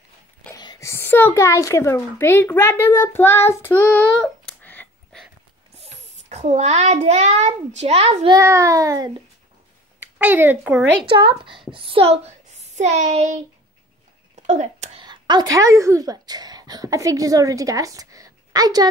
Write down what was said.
So guys, give a big round of applause to Clyde and Jasmine. I did a great job. So say, okay, I'll tell you who's which. I think you've already guessed. I